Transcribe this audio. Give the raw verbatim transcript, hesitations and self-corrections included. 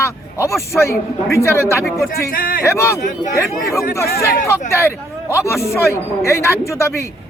অবশ্যই বিচারের দাবি করছি এবং এমপিভুক্ত শিক্ষকদের অবশ্যই এই ন্যায্য দাবি।